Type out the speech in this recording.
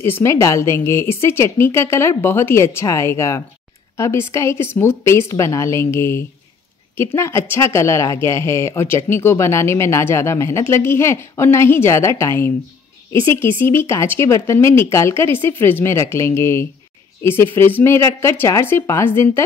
इसमें डाल देंगे। इससे चटनी का कलर बहुत ही अच्छा आएगा। अब इसका एक स्मूथ पेस्ट बना लेंगे। कितना अच्छा कलर आ गया है और चटनी को बनाने में ना ज़्यादा मेहनत लगी है और ना ही ज़्यादा टाइम। इसे किसी भी कांच के बर्तन में निकालकर इसे फ्रिज में रख लेंगे। इसे फ्रिज में रखकर 4 से 5 दिन तक।